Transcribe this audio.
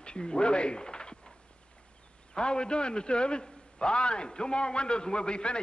Willie. How we doing, Mr. Irving? Fine. Two more windows and we'll be finished.